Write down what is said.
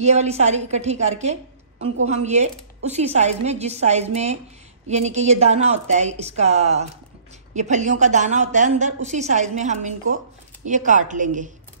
ये वाली सारी इकट्ठी करके उनको हम ये उसी साइज़ में, जिस साइज़ में यानी कि ये दाना होता है इसका, ये फलियों का दाना होता है अंदर, उसी साइज़ में हम इनको ये काट लेंगे।